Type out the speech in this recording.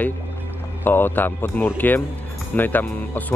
O, tam, pod murkiem. No i tam osłona.